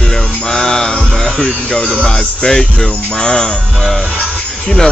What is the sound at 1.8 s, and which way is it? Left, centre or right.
Speech, left.